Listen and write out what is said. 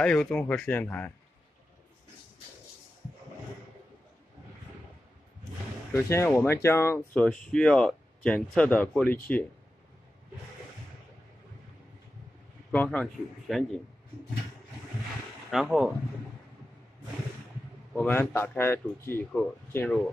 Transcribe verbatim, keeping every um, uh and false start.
柴油综合试验台。首先，我们将所需要检测的过滤器装上去，旋紧，然后我们打开主机以后，进入。